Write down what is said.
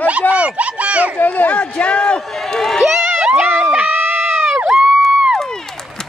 Go, Joe! Go, Josie! Go, Joe! Yeah, Josie! Woo!